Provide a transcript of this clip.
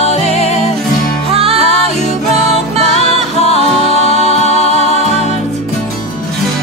It, how you broke my heart.